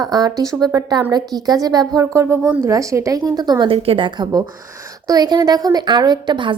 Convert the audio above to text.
Tissue পেপারটা আমরা কী কাজে ব্যবহার করব বন্ধুরা, সেটাই কিন্তু তোমাদেরকে দেখাবো। তো এখানে দেখো আমি আরও একটা ভাঁজ।